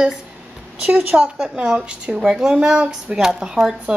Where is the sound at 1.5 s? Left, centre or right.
Centre.